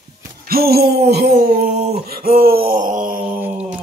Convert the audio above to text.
Ho, ho, ho, ho.